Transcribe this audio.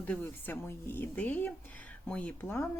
Подивився мої ідеї, мої плани.